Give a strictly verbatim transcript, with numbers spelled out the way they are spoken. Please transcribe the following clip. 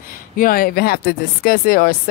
You don't even have to discuss it or say.